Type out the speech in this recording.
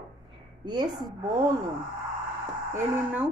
E esse bolo, ele não